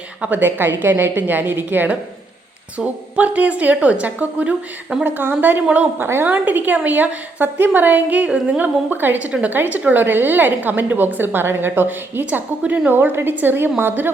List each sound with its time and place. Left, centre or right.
0.2 s a woman's voice: right